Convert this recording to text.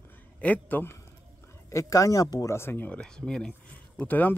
Esto es caña pura, señores. Miren, ustedes han